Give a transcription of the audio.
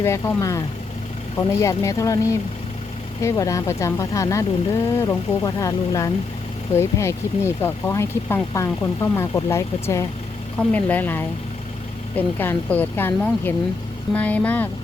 แวะเข้ามา ขออนุญาตแม่ธรณี เทวดาประจำพระธาตุนาดูนเด้อหลวงปู่พระธาตุลูกหลานเผยแพร่คลิปนี้ก็ขอให้คลิปปังๆ คนเข้ามากดไลค์กดแชร์คอมเมนต์หลาย ๆ เป็นการเปิดการมองเห็นไม่มาก